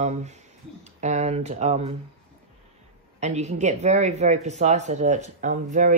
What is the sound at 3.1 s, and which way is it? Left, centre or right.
Speech, right.